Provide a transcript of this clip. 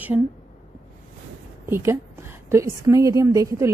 ठीक है, तो इसमें यदि हम देखें तो।